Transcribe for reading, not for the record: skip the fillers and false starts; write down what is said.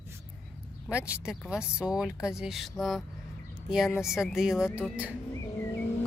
Бачите, квасолька зійшла. Я насадила тут.